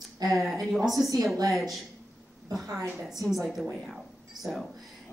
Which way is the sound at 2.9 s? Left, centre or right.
Centre.